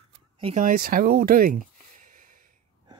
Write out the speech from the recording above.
Hey guys, how are you all doing?